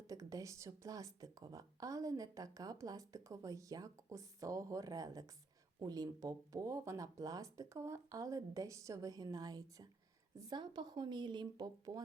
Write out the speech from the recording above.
Дещо пластикова, але не така пластикова, як у Сого Релекс. У Лімпопо вона пластикова, але дещо вигинається. Запаху мій Лімпопо.